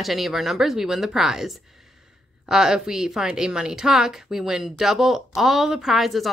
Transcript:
Any of our numbers, we win the prize. If we find a money talk, we win double all the prizes on.